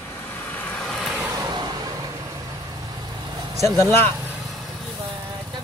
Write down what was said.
Xem dần lạ.